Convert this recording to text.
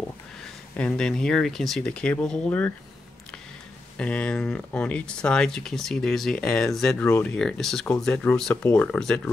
And then here you can see the cable holder, and on each side you can see there's a Zroad here. This is called Zroad support or Z